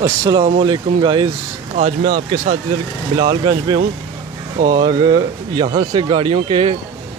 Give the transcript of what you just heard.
अस्सलामुअलैकुम गाइस, आज मैं आपके साथ इधर बिलालगंज में हूँ और यहाँ से गाड़ियों के।